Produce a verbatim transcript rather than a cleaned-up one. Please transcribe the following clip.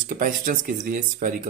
Capacitance के जरिए spherical.